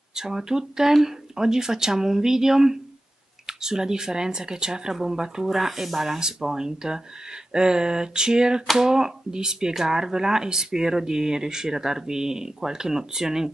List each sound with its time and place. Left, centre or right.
0.1 s speech: centre
7.5 s a sound: centre
8.7 s speech: centre